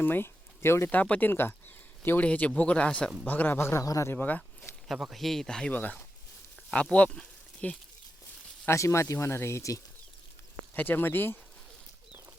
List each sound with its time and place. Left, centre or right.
0.0 s speech: left
0.9 s speech: left
1.3 s a sound: left
2.2 s speech: left
3.2 s speech: left
3.5 s a man's voice: left
3.8 s speech: left
4.2 s speech: left
5.1 s speech: centre
5.7 s speech: left
7.0 s speech: left
8.7 s speech: left
10.8 s speech: left